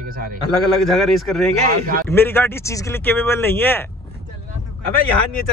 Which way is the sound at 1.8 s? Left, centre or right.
Right.